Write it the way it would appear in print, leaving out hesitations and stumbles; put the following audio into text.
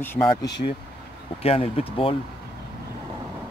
فيش معك إشي، وكان البيتبول.